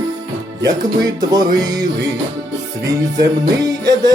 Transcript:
Як ми творили свій земний Едем.